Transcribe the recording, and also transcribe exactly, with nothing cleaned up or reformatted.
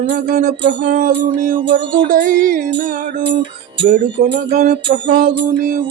వేడుకొనగానే ప్రహ్లాదుని వరదుడైనాడు, వేడుకొనగానే ప్రహ్లాదుని.